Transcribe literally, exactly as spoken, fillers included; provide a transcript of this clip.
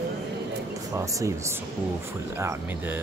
تفاصيل السقوف والأعمدة.